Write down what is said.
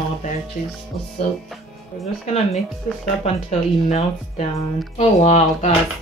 Small batches of soap. We're just gonna mix this up until it melts down. Oh wow, guys.